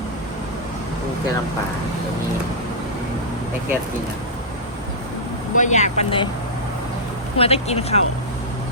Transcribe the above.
กุ้งแช่น้ำปลาก็มี ไอ้แค่กินอ่ะ บ่อยากปานใด หัวจะกินข้าว